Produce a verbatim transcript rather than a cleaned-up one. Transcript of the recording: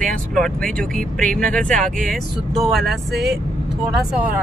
हैं उस प्लॉट में, जो कि प्रेमनगर से आगे है, सुद्दोवाला से थोड़ा सा और।